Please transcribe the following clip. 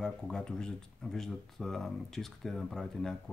Когато виждат, че искате да направите някакво